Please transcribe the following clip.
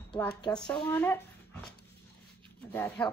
Black gesso on it. That helps.